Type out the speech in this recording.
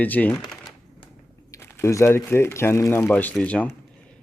Vereceğim. Özellikle kendimden başlayacağım.